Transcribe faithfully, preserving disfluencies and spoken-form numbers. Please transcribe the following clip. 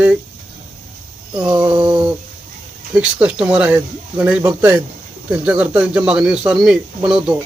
Fix customer आहेत, गणेश भक्त आहेत, त्यांच्याकरता त्यांच्या मागणीनुसार मी बनवतो.